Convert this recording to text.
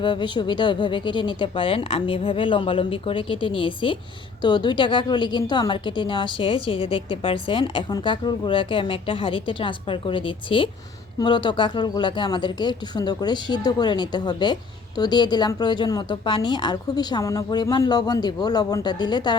যেভাবে সুবিধা ওইভাবে কেটে নিতে পারেন। আমি এভাবে লম্বালম্বি করে কেটে নিয়েছি। তো দুইটা কাঁকরোলই কিন্তু আমার কেটে নেওয়া শেষ, এই যে দেখতে পারছেন। এখন কাঁকরোলগুলোকে আমি একটা হাঁড়িতে ট্রান্সফার করে দিচ্ছি। মূলত কাঁকরোলগুলোকে আমাদেরকে একটু সুন্দর করে সিদ্ধ করে নিতে হবে। তো দিয়ে দিলাম প্রয়োজন মতো পানি আর খুবই সামান্য পরিমাণ লবণ দিব। লবণটা দিলে তারা